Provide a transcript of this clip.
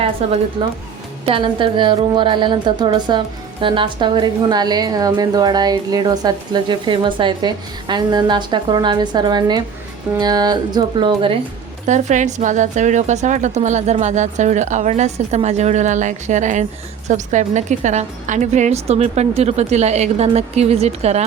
असं बघितलं. त्यानंतर रूमवर आल्यानंतर थोडंसं नाश्ता वगैरे घेऊन आले, मेंदूवडा, इडली, डोसा, तिथलं जे फेमस आहे ते. आणि नाश्ता करून आम्ही सर्वांनी झोपलो वगैरे. तर फ्रेंड्स, माझा आजचा व्हिडिओ कसा वाटला तुम्हाला? जर माझा आजचा व्हिडिओ आवडला असेल तर माझ्या व्हिडिओला like, share and subscribe नक्की करा. आणि फ्रेंड्स, तुम्ही पण तिरुपतीला एकदा नक्की विजिट करा.